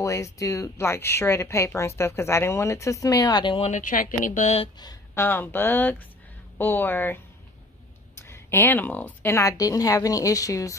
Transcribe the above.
Always do like shredded paper and stuff because I didn't want it to smell. I didn't want to attract any bugs or animals, and I didn't have any issues.